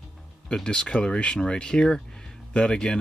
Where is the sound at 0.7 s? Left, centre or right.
Centre.